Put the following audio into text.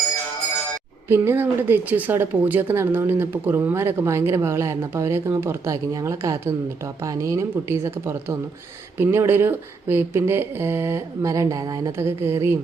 പിന്നെ നമ്മുടെ ദച്ചൂസ് അവിടെ പൂജയൊക്കെ നടന്നുകൊണ്ട് നിന്നപ്പോൾ കുറുമ്പന്മാരൊക്കെ ഭയങ്കര ബഹളമായിരുന്നു. അപ്പോൾ അവരെയൊക്കെ അങ്ങ് പുറത്താക്കി, ഞങ്ങളൊക്കെ അകത്ത് നിന്നിട്ടോ. അപ്പോൾ അനിയനും കുട്ടീസൊക്കെ പുറത്ത് വന്നു. പിന്നെ ഇവിടെ ഒരു വേപ്പിന്റെ മരം ഉണ്ടായിരുന്നു, അതിനകത്തൊക്കെ കയറിയും.